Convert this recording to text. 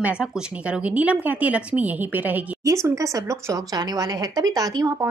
ऐसा कुछ नहीं करोगी। नीलम कहती है लक्ष्मी यहीं पे रहेगी। ये सुनकर सब लोग चौंक जाने वाले हैं। तभी दादी वहाँ।